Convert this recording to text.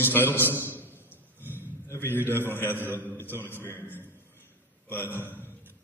Titles? Every year definitely has its own experience. But